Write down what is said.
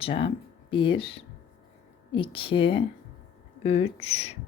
1, 2, 3.